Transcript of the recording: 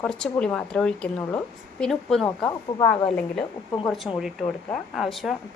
കുറച്ച് പുളി മാത്രമേ ഒഴിക്കുന്നുള്ളൂ. പിന്നെ ഉപ്പ് നോക്കുക. ഉപ്പ് പാകം അല്ലെങ്കിൽ ഉപ്പും കുറച്ചും കൂടി ഇട്ട് കൊടുക്കുക. ആവശ്യം.